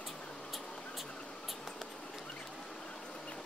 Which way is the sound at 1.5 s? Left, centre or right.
Centre.